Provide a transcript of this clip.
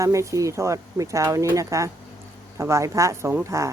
แม่ชีทอดเมื่อเช้านี้นะคะ ถวายพระสงฆ์ถาด